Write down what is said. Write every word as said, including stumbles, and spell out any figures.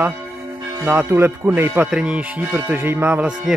Má tu lebku nejpatrnější, protože ji má vlastně.